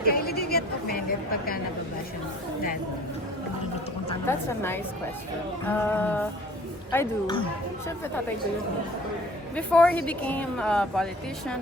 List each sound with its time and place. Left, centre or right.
0.0 s a sound: left
4.1 s a woman's voice: centre
9.6 s speech: centre